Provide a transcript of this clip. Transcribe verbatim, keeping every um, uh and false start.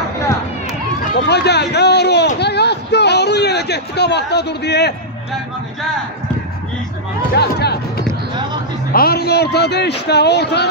Topa geldi Harun. Harun yine getdi qabaqda dur deyə. Gəl, gəl. Gəl, gəl. Harun ortada işte, ortada.